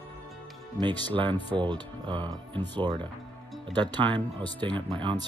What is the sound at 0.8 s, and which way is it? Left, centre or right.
Speech, centre.